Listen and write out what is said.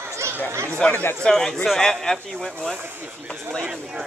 Yeah, you wanted that So after you went once, if you just laid in the ground.